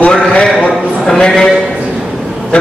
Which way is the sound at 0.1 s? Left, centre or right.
Left.